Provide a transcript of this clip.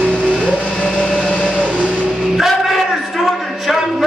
That man is doing a job.